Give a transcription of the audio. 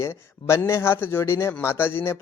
બંને હાથ જોડીને માતાજીને.